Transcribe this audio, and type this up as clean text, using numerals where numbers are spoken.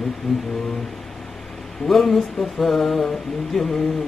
مثله والمصطفى من جميع.